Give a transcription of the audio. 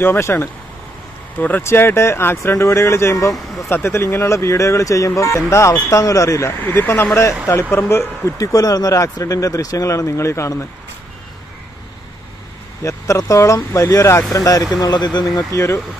ജോമേഷാണ്. തുടർച്ചയായിട്ട് ആക്സിഡന്റ് വീഡിയോകൾ ചെയ്യുമ്പം സത്യത്തിൽ ഇങ്ങനെയുള്ള വീഡിയോകൾ ചെയ്യുമ്പം എന്താ അവസ്ഥ എന്ന് പോലും അറിയില്ല. ഇതിപ്പോൾ നമ്മുടെ തളിപ്പറമ്പ് കുറ്റിക്കോൽ നടന്ന ഒരു ആക്സിഡന്റിന്റെ ദൃശ്യങ്ങളാണ് നിങ്ങൾ ഈ കാണുന്നത്. എത്രത്തോളം വലിയൊരു ആക്സിഡന്റ് ആയിരിക്കും എന്നുള്ളത് ഇത് നിങ്ങൾക്ക് ഈ ഒരു